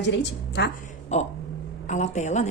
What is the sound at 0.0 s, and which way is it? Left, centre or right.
Speech, left.